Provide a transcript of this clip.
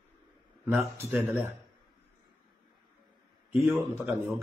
Na tutaendelea. Hiyo nataka niombe.